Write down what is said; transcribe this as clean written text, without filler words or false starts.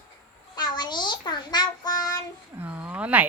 แต่วันนี้สอนเต่าก่อน อ๋อไหน